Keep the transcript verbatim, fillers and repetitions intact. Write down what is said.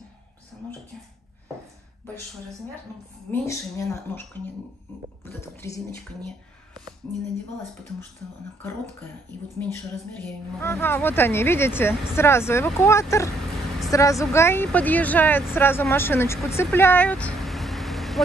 Босоножки. Большой размер, но меньше у меня ножка не, вот эта вот резиночка не, не надевалась, потому что она короткая, и вот меньше размер я ее не могла. Ага, вот они, видите, сразу эвакуатор, сразу ГАИ подъезжает, сразу машиночку цепляют.